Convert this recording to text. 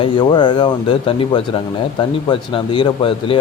எவ்வளோ அழகாக வந்து தண்ணி பாய்ச்சுறாங்கன்னு. தண்ணி பாய்ச்சின அந்த ஈரப்பதத்துலேயே.